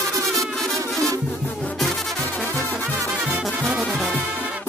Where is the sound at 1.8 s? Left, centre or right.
Centre.